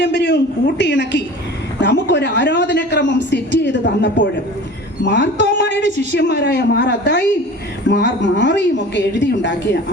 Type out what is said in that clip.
പാരമ്പര്യവും കൂട്ടിയിണക്കി നമുക്കൊരു ആരാധനക്രമം സെറ്റ് ചെയ്ത് തന്നപ്പോൾ മാർത്തോമായുടെ ശിഷ്യന്മാരായ മാർ അദ്ദായിയും മാർ മാറിയും ഒക്കെ എഴുതിയുണ്ടാക്കിയ